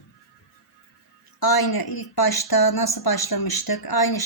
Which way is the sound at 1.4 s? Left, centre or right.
Left.